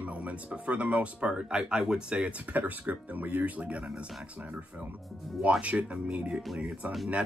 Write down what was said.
Moments, but for the most part, I would say it's a better script than we usually get in a Zack Snyder film. Watch it immediately. It's on